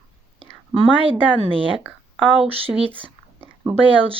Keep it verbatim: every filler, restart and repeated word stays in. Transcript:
Майданек, Аушвіц, Белженець.